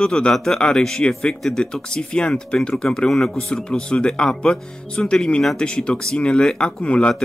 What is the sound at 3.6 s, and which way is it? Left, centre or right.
Speech, centre.